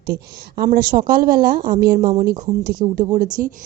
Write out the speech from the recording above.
আমরা সকালবেলা আমি আর মামনি ঘুম থেকে উঠে পড়েছি।